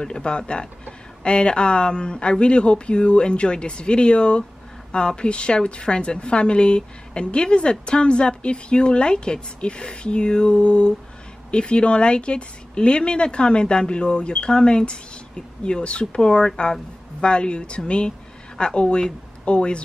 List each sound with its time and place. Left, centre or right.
0.0 s a woman's voice: left